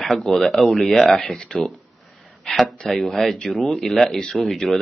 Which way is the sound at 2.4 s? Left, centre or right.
Centre.